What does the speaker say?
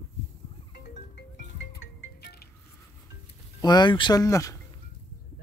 Bayağı yükseldiler.